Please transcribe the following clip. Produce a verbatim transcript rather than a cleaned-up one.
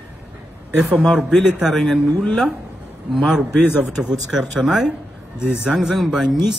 Efa marobe le tarainan'ny olona, marobe zavatra voatsikaritra anahy, de zagny zagny mba agnisy.